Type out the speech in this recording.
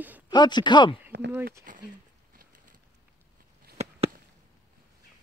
Hansi, komm.